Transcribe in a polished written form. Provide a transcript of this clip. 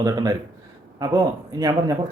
വിനോദേട്ടനായിരിക്കും. അപ്പോൾ ഞാൻ പറഞ്ഞ.